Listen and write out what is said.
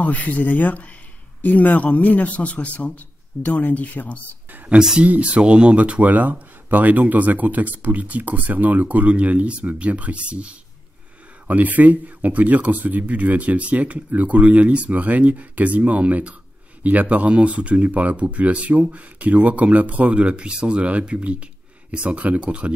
Refusé d'ailleurs, il meurt en 1960 dans l'indifférence. Ainsi, ce roman Batouala paraît donc dans un contexte politique concernant le colonialisme bien précis. En effet, on peut dire qu'en ce début du XXe siècle, le colonialisme règne quasiment en maître. Il est apparemment soutenu par la population, qui le voit comme la preuve de la puissance de la République, et sans crainte de contradiction.